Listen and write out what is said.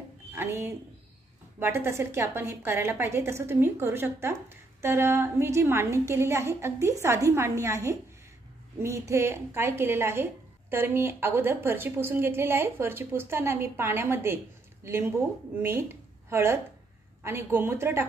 आणि वाटत असेल की आपण हे करायला पाहिजे तसं तुम्ही करू शकता. तर मी जी मांडणी केलेली आहे अगदी साधी मांडणी आहे. मी इथे काय केलेलं आहे तर मी अगोदर फरशी पुसून घेतलेली आहे. फरशी पुसताना मी पाण्यामध्ये लिंबू, मीठ, हळद आणि गोमूत्र.